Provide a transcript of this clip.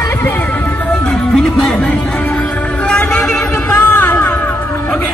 Philippines. We are living in Dubai. Okay.